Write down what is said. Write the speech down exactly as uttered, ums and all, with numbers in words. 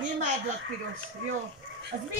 Imádlak, piros. Jó. Az mi?